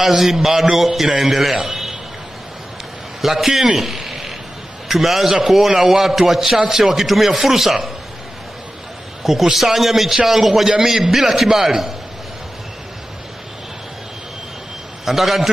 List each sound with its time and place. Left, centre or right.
0.0 s a man's voice: centre
3.2 s a man's voice: centre
3.7 s a sound: centre
4.8 s a man's voice: centre
9.2 s a man's voice: centre
15.0 s a man's voice: centre